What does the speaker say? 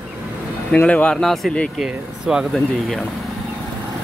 നിങ്ങളെ വാരണാസിയിലേക്ക് സ്വാഗതം ചെയ്യുകയാണ്.